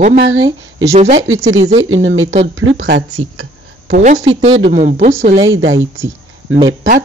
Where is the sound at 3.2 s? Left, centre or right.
Right.